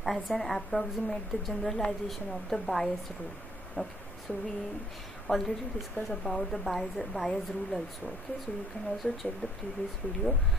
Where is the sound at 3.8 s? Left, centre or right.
Left.